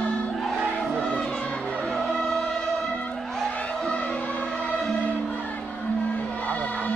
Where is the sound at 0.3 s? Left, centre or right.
Centre.